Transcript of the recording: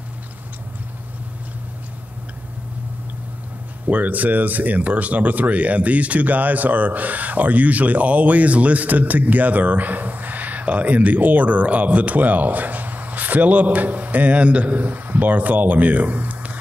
Where it says in verse number 3, and these two guys are usually always listed together in the order of the 12, Philip and Bartholomew.